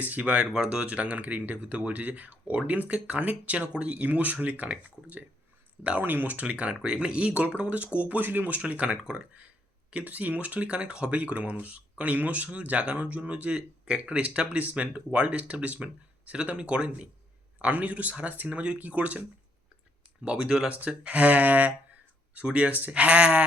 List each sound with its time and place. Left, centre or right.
0.0 s speech: right
0.5 s speech: centre
6.0 s speech: right
20.2 s speech: centre
20.7 s speech: right